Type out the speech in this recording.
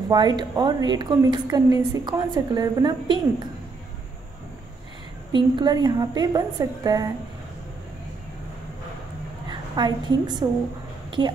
White और red को mix करने से कौन सा कलर बना? Pink. Pink colour यहाँ पे बन सकता है। I think so कि।